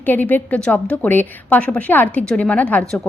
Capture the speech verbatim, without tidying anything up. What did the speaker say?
Carry bag জব্দ করে পাশাপাশি আর্থিক জরিমানা ধার্য।